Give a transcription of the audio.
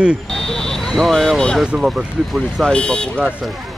No, evo, zdaj so pa prišli policaji pa pogasili.